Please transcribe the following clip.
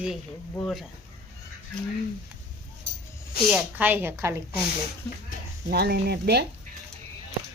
બોરા તૈયાર ખાય છે ખાલી કુંડલી. નાની ને દે.